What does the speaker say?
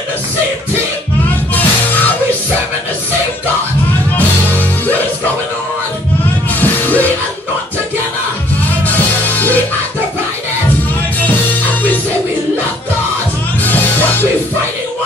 The same team? Are we serving the same God? What is going on? We are not together. We are divided. And we say we love God, but we're fighting one.